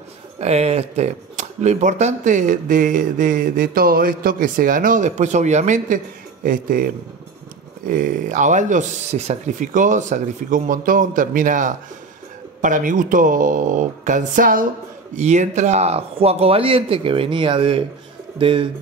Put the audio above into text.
Lo importante de todo esto que se ganó, después obviamente, Abaldo se sacrificó un montón, termina para mi gusto cansado y entra Joaco Valiente, que venía de